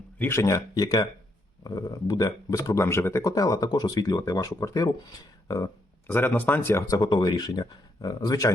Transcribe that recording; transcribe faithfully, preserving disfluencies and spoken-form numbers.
Рішення, яке е, буде без проблем живити котел, а також освітлювати вашу квартиру. Е, Зарядна станція — це готове рішення. Е, Звичайно.